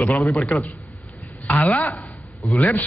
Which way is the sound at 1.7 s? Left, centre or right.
Left.